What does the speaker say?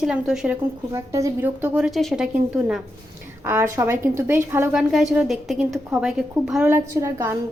তো সেরকম খুব একটা যে বিরক্ত করেছে সেটা কিন্তু না। আর সবাই কিন্তু বেশ ভালো গান গাইছিল, দেখতে কিন্তু সবাইকে খুব ভালো লাগছিলো। আর গান।